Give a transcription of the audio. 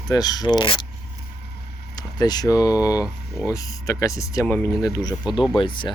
Те, що ось така система мені не дуже подобається.